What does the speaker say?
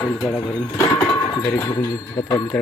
बैलपोळा भरून घरी घेऊन जातो मित्रांनो.